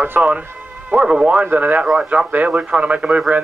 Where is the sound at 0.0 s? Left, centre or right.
Right.